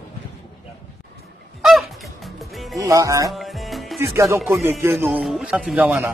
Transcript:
Ah! Nah, eh? This guy don come again oh. Which thing that one?